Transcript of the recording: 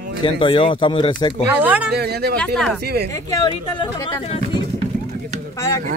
Siento yo, está muy reseco. Ahora deberían de batirlos así, ¿ve? Es que ahorita los hacen así. Para que